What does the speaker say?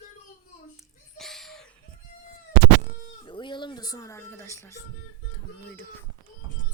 Bir uyuyalım da sonra arkadaşlar. Tamam, uyuduk.